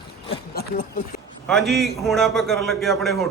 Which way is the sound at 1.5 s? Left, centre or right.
Centre.